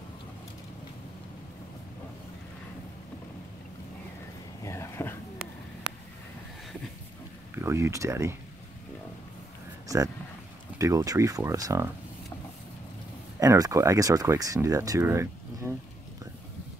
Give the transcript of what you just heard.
Yeah. Big old huge daddy. Yeah. Is that big old tree for us, huh? And earthquake. I guess earthquakes can do that too, right? Mm-hmm. But.